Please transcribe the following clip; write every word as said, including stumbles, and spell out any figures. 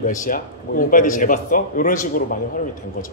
몇이야? 뭐 인바디 재봤어? 이런 식으로 많이 활용이 된 거죠.